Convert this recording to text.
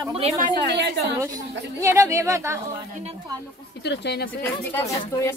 Problema niya daw. Niya daw, beba ta. Ito na China because di ka Korea.